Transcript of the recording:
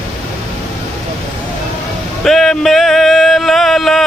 Pe melala.